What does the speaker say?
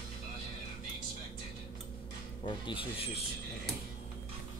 46.